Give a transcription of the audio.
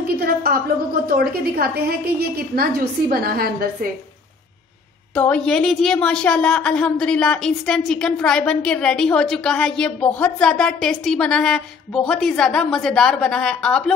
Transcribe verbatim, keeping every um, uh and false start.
की तरफ आप लोगों को तोड़ के दिखाते हैं कि ये कितना जूसी बना है अंदर से। तो ये लीजिए, माशाल्लाह अल्हम्दुलिल्लाह instant chicken fry बन के रेडी हो चुका है। ये बहुत ज़्यादा टेस्टी बना है, बहुत ही ज़्यादा मज़ेदार बना है। आप लोग।